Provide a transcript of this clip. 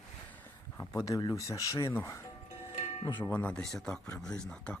А подивлюся шину. Ну, щоб вона десь отак приблизно так.